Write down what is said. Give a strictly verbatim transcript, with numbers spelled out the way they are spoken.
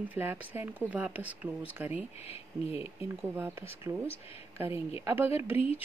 Flaps हैं, इनको वापस क्लोज करेंगे, इनको वापस क्लोज करेंगे। अब अगर ब्रीच।